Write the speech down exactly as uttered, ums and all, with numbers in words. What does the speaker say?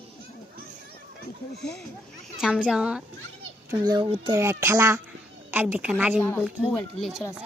চামচা তুমলো উত্তরের এক খেলা, একদিকে নাজিম গোলকি। মোবাইলটা নিয়ে চলে।